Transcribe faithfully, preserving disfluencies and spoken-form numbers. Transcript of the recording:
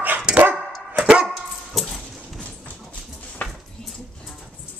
Painted cats.